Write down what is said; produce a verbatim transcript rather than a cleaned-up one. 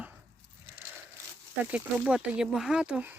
Так як роботи є багато.